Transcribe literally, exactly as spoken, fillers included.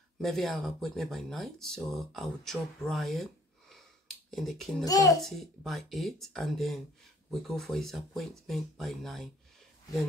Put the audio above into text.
Maybe I have an appointment by nine, so I will drop Brian in the kindergarten by eight, and then we go for his appointment by nine. Then.